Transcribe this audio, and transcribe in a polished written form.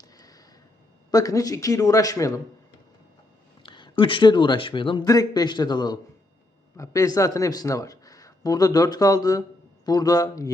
Bakın hiç 2 ile uğraşmayalım. 3 ile de uğraşmayalım. Direkt 5 ile dalalım. Bak 5 zaten hepsinde var. Burada 4 kaldı. Burada.